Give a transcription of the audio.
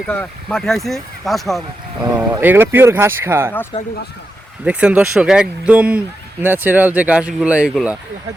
মাঠে আইছি, ঘাস খাওয়াবো। ও, এগুলা পিওর ঘাস খায়। ঘাস খায়, একদম ঘাস খায়। দেখছেন দর্শক, একদম ন্যাচারাল যে ঘাসগুলা এগুলা।